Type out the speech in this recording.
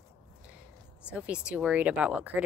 Sophie's too worried about what critters.